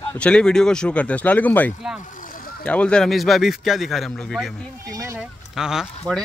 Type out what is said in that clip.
तो चलिए वीडियो को शुरू करते हैं। अस्सलाम वालेकुम भाई, क्या बोलते हैं रमीज़ भाई, अभी क्या दिखा रहे हैं हम लोग वीडियो में? 3 फीमेल है। हाँ हाँ। बड़े।